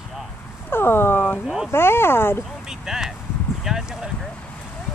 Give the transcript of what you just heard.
Oh, not bad. Someone beat that. You guys got let a girl.